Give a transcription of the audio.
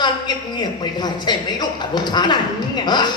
านเงียบๆไม่ได้ใช่ไหมลูกอนุชาติ นั่นไง ฮะ